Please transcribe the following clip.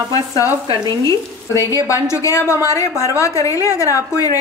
पर सर्व कर देंगी। तो देखिए बन चुके हैं अब हमारे भरवा करेले। अगर आपको ये